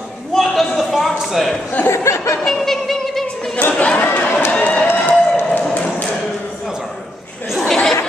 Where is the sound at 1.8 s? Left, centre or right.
Left.